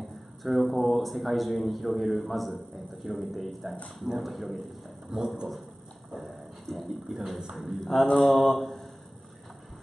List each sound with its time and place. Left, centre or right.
0.4 s speech: centre
5.1 s speech: centre
6.7 s speech: centre
7.2 s speech: centre